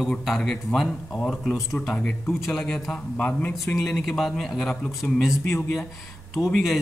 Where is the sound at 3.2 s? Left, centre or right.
Left.